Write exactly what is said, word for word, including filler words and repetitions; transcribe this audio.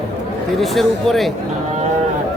তিরিশের উপরে।